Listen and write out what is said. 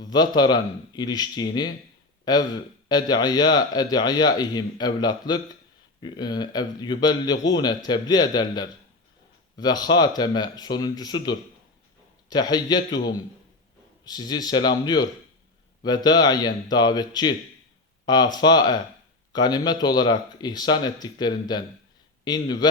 Vataran iliştiğini, ev ed'iyaihim evlatlık, yubelligûne tebliğ ederler. Ve hateme sonuncusudur. Tehiyyetuhum sizi selamlıyor. Ve daiyen davetçi, afae ganimet olarak ihsan ettiklerinden, in.